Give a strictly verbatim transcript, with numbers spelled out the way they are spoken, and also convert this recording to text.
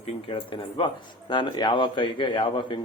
ಕೇಳ್ತೇನಲ್ವಾ, ನಾನು ಯಾವ ಕೈಗೆ ಯಾವ ಫಿಂಗರ್.